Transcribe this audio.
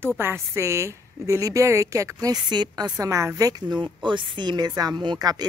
Tou pase delibere kèk prensip ansanm avèk nou osi, mes amours, k ap.